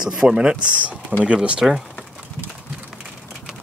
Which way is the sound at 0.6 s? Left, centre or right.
Right.